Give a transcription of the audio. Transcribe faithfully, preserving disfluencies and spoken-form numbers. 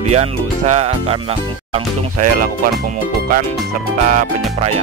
Kemudian lusa akan langsung, langsung saya lakukan pemupukan serta penyepraian.